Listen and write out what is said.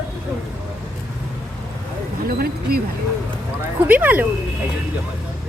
ভালো মানে খুবই ভালো। খুবই ভালো।